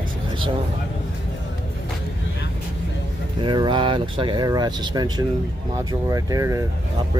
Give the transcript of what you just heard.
I saw. Air ride, looks like an air ride suspension module right there to operate.